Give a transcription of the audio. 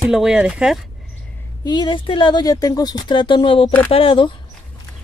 Así lo voy a dejar. Y de este lado ya tengo sustrato nuevo preparado.